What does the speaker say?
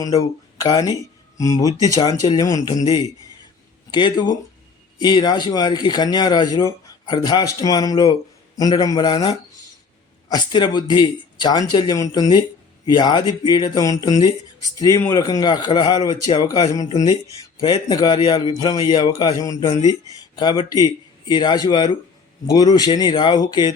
ఉండవు, కానీ బుద్ధి చాంచల్యం ఉంటుంది. కేతువు ఈ రాశి వారికి కన్యారాశిలో అర్ధాష్టమానంలో ఉండడం వలన అస్థిర బుద్ధి, చాంచల్యం ఉంటుంది, వ్యాధి పీడత ఉంటుంది, స్త్రీ మూలకంగా కలహాలు వచ్చే అవకాశం ఉంటుంది, ప్రయత్న కార్యాలు విఫలమయ్యే అవకాశం ఉంటుంది. కాబట్టి ఈ రాశివారు గురు, శని, రాహు, కేతు.